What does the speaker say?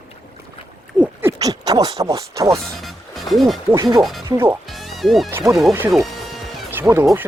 오, 입질! 잡았어, 잡았어, 잡았어. 오, 오, 힘 좋아, 힘 좋아. 오, 집어등 없이도, 집어등 없이.